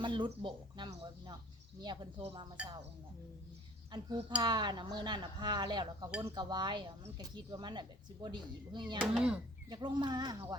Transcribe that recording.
มันหลุดโบกนำว่าพี่น้องเมียเพิ่นโทรมาเมื่อเช้านั่นแหละ อันผู้พาน่ะมื้อนั้นน่ะพาแล้วแล้วก็วนกะวายอะมันก็คิดว่ามันน่ะแบบสิบ่ดีบ่คือหยังอยากลงมาเฮาว่า